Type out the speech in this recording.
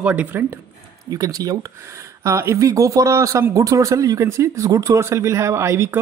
Are different. You can see out. If we go for some good solar cell, you can see this good solar cell will have IV curve.